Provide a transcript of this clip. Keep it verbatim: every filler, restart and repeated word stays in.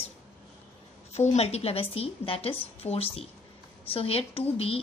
four multiplied by c, that is four c. So here two b.